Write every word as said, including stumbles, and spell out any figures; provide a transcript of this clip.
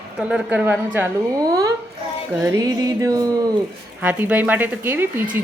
Colour કરવાનું ચાલુ કરી દીધું. હાથીભાઈ માટે તો કેવી પીછી.